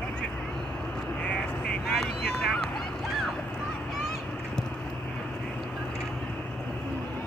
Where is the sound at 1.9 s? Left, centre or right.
Centre.